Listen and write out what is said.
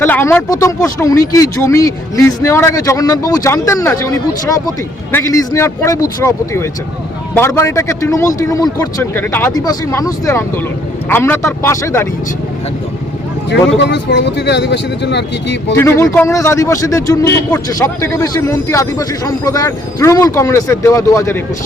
তাহলে আমার প্রথম প্রশ্ন, উনি কি জমি লিজ নেওয়ার আগে জগন্নাথবাবু জানতেন না যে উনি বুথ সভাপতি, নাকি লিজ নেওয়ার পরে বুথ সভাপতি হয়েছেন? বারবার এটাকে তৃণমূল তৃণমূল করছেন কেন? এটা আদিবাসী মানুষদের আন্দোলন, আমরা তার পাশে দাঁড়িয়েছি। তৃণমূল কংগ্রেস পরবর্তীতে আদিবাসীদের জন্য আর কি কি পদক্ষেপ? তৃণমূল কংগ্রেস আদিবাসীদের জন্য তো করছে, সব থেকে বেশি মন্ত্রী আদিবাসী সম্প্রদায়ের তৃণমূল কংগ্রেসের দেওয়া 2021।